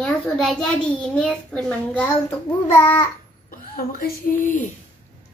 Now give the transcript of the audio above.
Yang sudah jadi, ini es krim mangga untuk Buba. Wah, makasih.